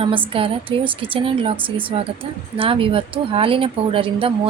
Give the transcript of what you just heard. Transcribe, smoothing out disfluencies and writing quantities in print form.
ನಮಸ್ಕಾರ, ತ್ರಿಯೋಸ್ kitchen and ವ್ಲಾಗ್ಸ್ಗೆ ಸ್ವಾಗತ. ನಾವಿವತ್ತು ಹಾಲಿನ ಪೌಡರಿಂದ.